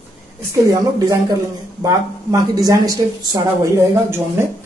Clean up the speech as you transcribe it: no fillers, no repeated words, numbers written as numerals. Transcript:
इसके लिए हम लोग डिजाइन कर लेंगे। बाकी डिजाइन स्टेप सारा वही रहेगा जो हमने।